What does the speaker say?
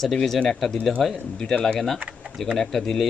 Certificate যেন একটা দিলে হয়, দুইটা লাগে না, যে কোনো একটা দিলেই।